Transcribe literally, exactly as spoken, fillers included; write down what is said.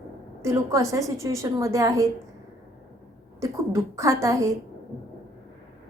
ते लोक अशा सिच्युएशनमध्ये आहेत, ते खूप दुःखात आहेत.